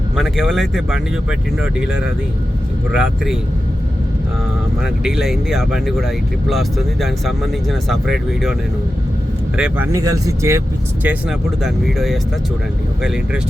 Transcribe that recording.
మనకి ఎవరైతే బండి చూపెట్టిండో డీలర్, అది ఇప్పుడు రాత్రి మనకు డీల్ అయింది. ఆ బండి కూడా ఈ ట్రిప్లో వస్తుంది. దానికి సంబంధించిన సపరేట్ వీడియో నేను రేపు అన్నీ కలిసి చేసినప్పుడు దాని వీడియో చేస్తా, చూడండి. ఒకవేళ ఇంట్రెస్ట్.